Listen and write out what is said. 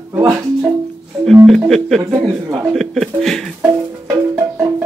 こっちだけにするわ。